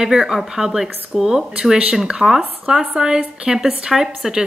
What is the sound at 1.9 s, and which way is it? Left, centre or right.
Speech, centre.